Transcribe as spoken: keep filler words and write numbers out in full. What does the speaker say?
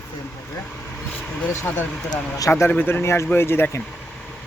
Same হবে। এবারে সাদার ভিতরে আমরা সাদার ভিতরে নিয়ে আসবো, এই যে দেখেন।